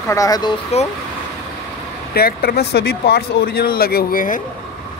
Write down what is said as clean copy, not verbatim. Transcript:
खड़ा है दोस्तों। ट्रैक्टर में सभी पार्ट्स ओरिजिनल लगे हुए हैं।